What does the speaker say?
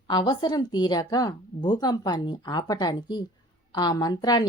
అవసరం తీరాక భూకంపాన్ని ఆపటానికి ఆ మంత్రాన్ని.